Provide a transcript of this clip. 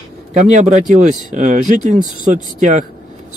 Ко мне обратилась жительница в соцсетях.